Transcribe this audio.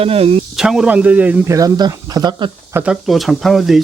창으로 만들어져 있는 베란다 바닥도 장판으로 되어.